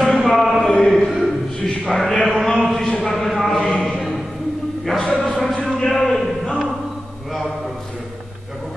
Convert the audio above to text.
Ty jsi škaredý jako noc, když se takhle tváříš. Jak jste to s Francinou dělali? No? No já prostě, jako.